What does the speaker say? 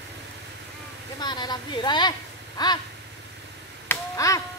Cái bà này làm gì ở đây ấy? Hả? Hả?